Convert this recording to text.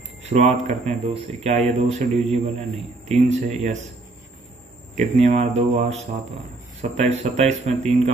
शुरुआत करते हैं 2 से। क्या ये 2 से डिविजिबल है? नहीं। 3 से यस। कितनी बार? 2 बार, 7 बार। 27, 27 में 3 का।